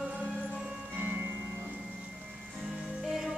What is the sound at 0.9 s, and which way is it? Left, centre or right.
Music, right.